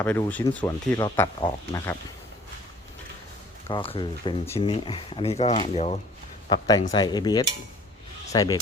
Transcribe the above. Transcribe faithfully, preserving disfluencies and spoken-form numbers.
ไปดูชิ้นส่วนที่เราตัดออกนะครับ ก็คือเป็นชิ้นนี้ อันนี้ก็เดี๋ยวปรับแต่งใส่ เอ บี เอส ใส่เบรก